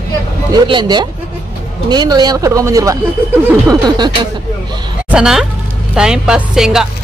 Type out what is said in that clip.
ಇರ್ಲಂದೆ ನೀನು ಏನಾರು ಕಟ್ಕೊಂಡ್ ಬಂದಿರ್ವ ಸನ ಟೈಮ್ ಪಾಸ್ ಶೇಂಗಾ.